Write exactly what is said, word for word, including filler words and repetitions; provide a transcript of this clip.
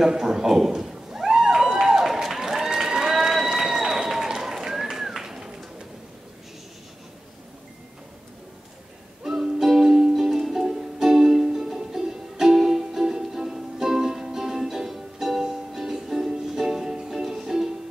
Up for hope.